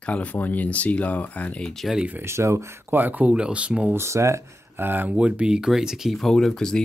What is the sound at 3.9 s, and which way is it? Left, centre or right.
Speech, right.